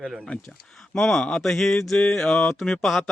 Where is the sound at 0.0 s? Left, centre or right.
Centre.